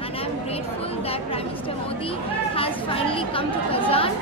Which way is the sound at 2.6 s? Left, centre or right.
Centre.